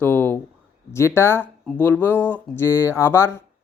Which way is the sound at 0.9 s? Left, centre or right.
Left.